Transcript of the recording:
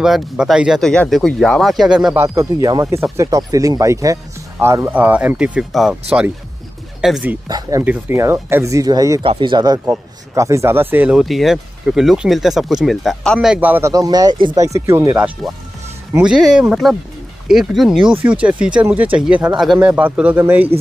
बात बताई जाए तो यार देखो, यामाहा की अगर मैं बात करूँ तो यामाहा की सबसे top selling bike है और FZ MT-15 यार FZ जो है ये काफ़ी ज़्यादा सेल होती है, क्योंकि लुक्स मिलता है, सब कुछ मिलता है। अब मैं एक बात बताता हूँ, मैं इस बाइक से क्यों निराश हुआ। मुझे मतलब एक जो न्यू फीचर मुझे चाहिए था ना, अगर मैं बात करूँ, अगर मैं इस